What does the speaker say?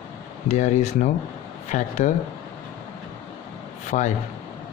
There is no factor 5.